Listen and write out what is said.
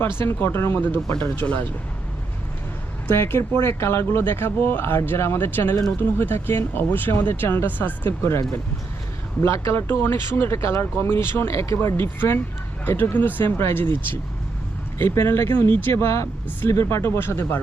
100% কটনের মধ্যে দোপাট্টাটা চলে আসবে। তো একের পর এক কালারগুলো দেখাবো। আর যারা আমাদের চ্যানেলে নতুন হয়ে থাকেন অবশ্যই আমাদের চ্যানেলটা সাবস্ক্রাইব করে রাখবেন। ব্ল্যাক কালারটাও অনেক সুন্দর একটা কালার কম্বিনেশন, একেবারে ডিফারেন্ট। এটাও কিন্তু সেম প্রাইজে দিচ্ছি। এই প্যানেলটা কিন্তু নিচে বা স্লিভের পার্টও বসাতে পারবেন।